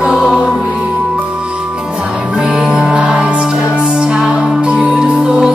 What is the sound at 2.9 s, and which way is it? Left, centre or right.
Music, right.